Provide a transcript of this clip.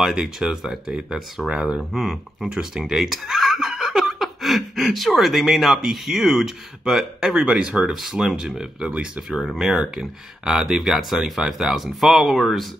Why they chose that date. That's a rather, interesting date. Sure, they may not be huge, but everybody's heard of Slim Jim, at least if you're an American. They've got 75,000 followers.